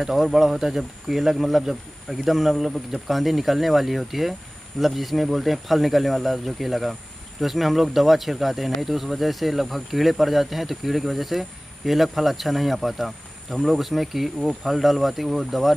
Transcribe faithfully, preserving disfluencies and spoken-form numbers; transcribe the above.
तो और बड़ा होता है। जब केला मतलब जब एकदम मतलब जब कांदी निकलने वाली होती है, मतलब जिसमें बोलते हैं फल निकलने वाला जो केला का, तो उसमें हम लोग दवा छिड़काते हैं, नहीं तो उस वजह से लगभग कीड़े पड़ जाते हैं, तो कीड़े की वजह से केला का फल अच्छा नहीं आ पाता। तो हम लोग उसमें की वो फल डलवाते, वो दवा।